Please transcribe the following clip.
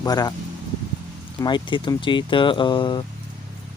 भरा. माहिती तुमची इथं.